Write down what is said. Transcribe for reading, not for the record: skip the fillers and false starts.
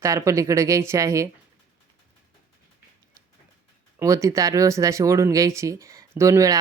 तार पलीकडे घ्यायची आहे व ती तार व्यवस्थित अशी ओढून घ्यायची. दोन वेळा.